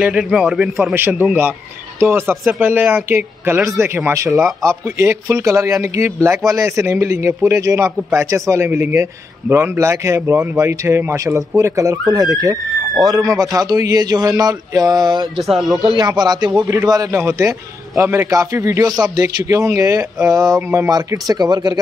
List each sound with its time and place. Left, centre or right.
0.0 s a man's voice: centre
0.9 s speech: right
4.1 s a man's voice: right
14.4 s a sound: right
15.3 s speech: centre
16.0 s speech: right
16.6 s speech: right
17.1 s speech: right
18.9 s a sound: right
19.5 s speech: right
21.3 s a sound: right